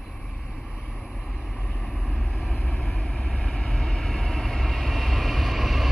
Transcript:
(no speech)